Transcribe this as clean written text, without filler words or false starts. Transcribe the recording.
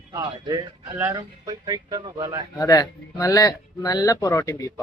ഇത് എല്ലാരും പോയി കഴിക്കാൻ നോക്കാം അല്ലേ? അതെ, നല്ല നല്ല പൊറോട്ടയും ബീഫാ.